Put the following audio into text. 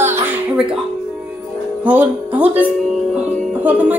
Here we go. Hold this, hold the mic.